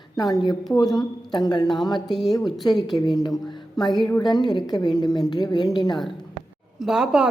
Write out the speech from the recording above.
நான் எப்போதும் தங்கள் நாமத்தையே உச்சரிக்க வேண்டும், மகிழ்வுடன் இருக்க வேண்டும் என்று வேண்டினார். பாபா.